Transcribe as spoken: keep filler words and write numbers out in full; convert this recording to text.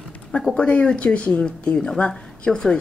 まあ、ここでいう中心っていうのは表層。